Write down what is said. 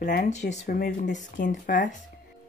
Blend, just removing the skin first.